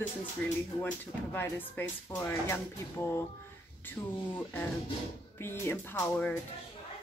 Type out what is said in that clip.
Citizens really who want to provide a space for young people to be empowered.